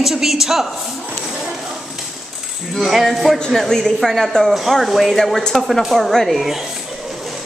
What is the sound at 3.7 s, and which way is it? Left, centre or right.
A woman's voice, centre.